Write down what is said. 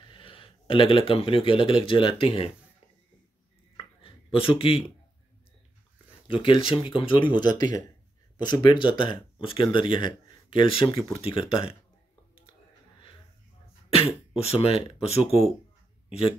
अलग अलग कंपनियों की अलग अलग जेल आती हैं। पशु की जो कैल्शियम की कमजोरी हो जाती है, पशु बैठ जाता है, उसके अंदर यह कैल्शियम की पूर्ति करता है। उस समय पशु को यह।